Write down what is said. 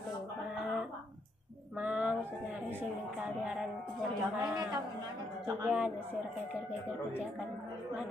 Mang senari sing kaliaran kebun mang. Iya, sira geger-geger kejakan.